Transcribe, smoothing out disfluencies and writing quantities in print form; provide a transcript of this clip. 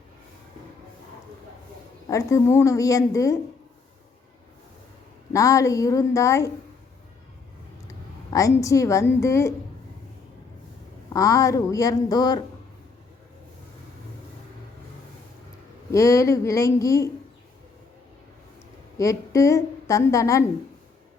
அடுத்து 3 வியந்து, 4 இருந்தாய், 5 வந்து, 6 உயர்ந்தோர், 7 விளங்கி, 8 தந்தனன்.